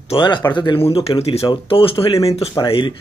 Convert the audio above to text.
Todas las partes del mundo que han utilizado todos estos elementos para ir